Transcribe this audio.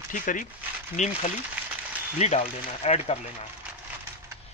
मुट्ठी करीब नीम खली भी डाल देना है, ऐड कर लेना है।